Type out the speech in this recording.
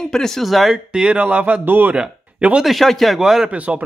precisar ter a lavadora. Eu vou deixar aqui agora, pessoal, para